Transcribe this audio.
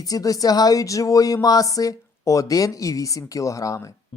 Досягають живої маси 1,8 кг.